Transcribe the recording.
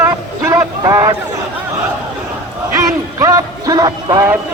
জিন্দাবাদ, ইনকলাব জিন্দাবাদ।